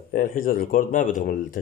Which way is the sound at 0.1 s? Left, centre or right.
Left.